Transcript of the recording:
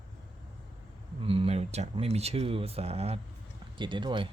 ไม่รู้จักไม่มีชื่อภาษาอังกฤษได้ด้วย